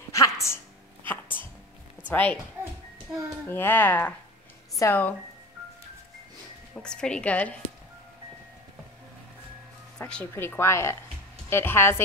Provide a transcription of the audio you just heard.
Hot. Hot. That's right. Yeah. So, looks pretty good. It's actually pretty quiet. It has